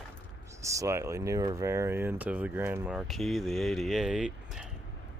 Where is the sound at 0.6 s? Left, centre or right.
Centre.